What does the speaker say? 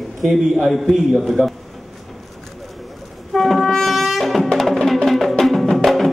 KBIP of the government.